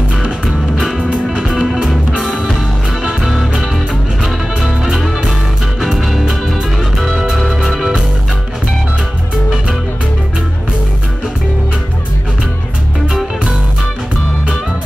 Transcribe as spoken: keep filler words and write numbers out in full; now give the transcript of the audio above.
(no speech)